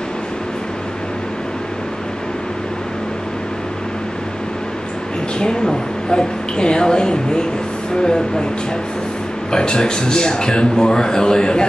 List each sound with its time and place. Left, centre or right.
5.4 s speech: centre
9.5 s speech: centre